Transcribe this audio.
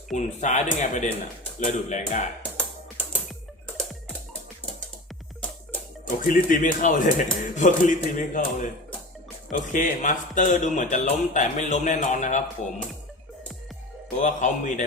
หุ่นซ้ายด้วยไงประเด็นอะเลยดูดแรงได้ โอคิริตีไม่เข้าเลยโอคิริตีไม่เข้าเลย โอเค master ดูเหมือนจะล้มแต่ไม่ล้มแน่นอนนะครับผม เพราะว่าเขามีได